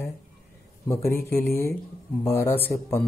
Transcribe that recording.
बकरी के लिए 12 से 15।